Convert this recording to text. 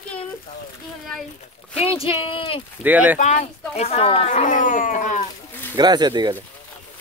Kimchi. Dígale. El pan. Eso, así me gusta. Gracias, dígale.